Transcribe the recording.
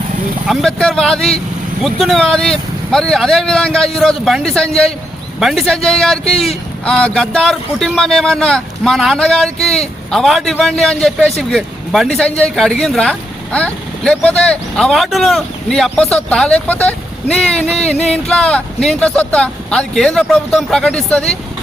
అంబేద్కర్ వాది, బుద్ధుని వాది. మరి అదేవిధంగా ఈరోజు బండి సంజయ్ గారికి గద్దార్ కుటుంబం ఏమన్నా మా నాన్నగారికి అవార్డు ఇవ్వండి అని చెప్పేసి బండి సంజయ్కి అడిగినరా? లేకపోతే అవార్డులు నీ అప్ప సొత్తా, లేకపోతే నీ నీ నీ ఇంట్లో సొత్తా? అది కేంద్ర ప్రభుత్వం ప్రకటిస్తుంది.